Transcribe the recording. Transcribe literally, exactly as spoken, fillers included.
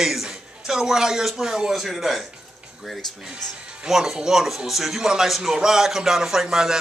Amazing. Tell the world how your experience was here today. Great experience. Wonderful, wonderful. So if you want a nice new ride, come down to Frank Myers.